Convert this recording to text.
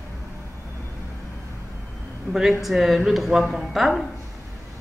بغيت le droit comptable.